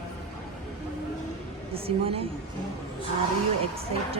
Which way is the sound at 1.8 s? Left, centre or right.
Centre.